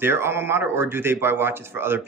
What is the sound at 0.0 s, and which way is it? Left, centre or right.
Speech, centre.